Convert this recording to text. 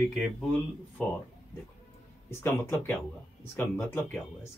Applicable for, देखो इसका मतलब क्या हुआ, इसका मतलब क्या हुआ?